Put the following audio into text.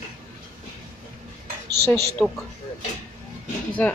6 штук за